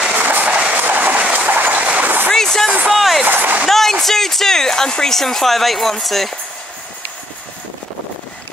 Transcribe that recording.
375 922 and 375 812.